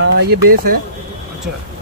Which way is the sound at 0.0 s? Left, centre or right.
Right.